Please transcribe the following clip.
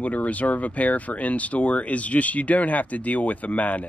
Able to reserve a pair for in-store is just you don't have to deal with the madness.